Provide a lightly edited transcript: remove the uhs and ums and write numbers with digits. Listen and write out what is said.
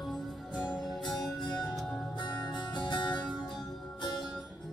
(no speech)